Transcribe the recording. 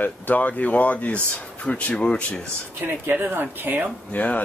Doggy Woggies, Poochie Woochies. Can it get it on cam? Yeah,